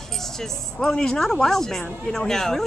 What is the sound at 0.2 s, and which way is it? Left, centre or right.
Speech, centre.